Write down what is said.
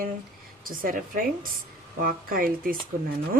చూసారా ఫ్రెండ్స్, వాక్కాయలు తీసుకున్నాను.